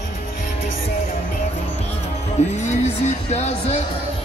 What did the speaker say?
Easy does it.